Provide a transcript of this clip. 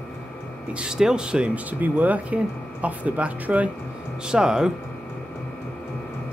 It still seems to be working off the battery. So